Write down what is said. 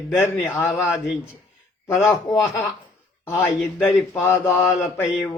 ఇద్దరిని ఆరాధించి ప్రహ్వహ ఆ ఇద్దరి పాదాలపై.